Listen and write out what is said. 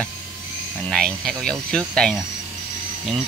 Mình này thấy có dấu xước đây nè. Những.